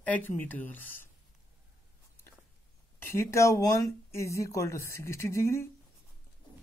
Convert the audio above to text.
H meters. Theta 1 is equal to 60 degree.